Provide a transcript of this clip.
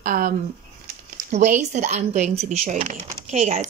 ways that I'm going to be showing you. Okay guys,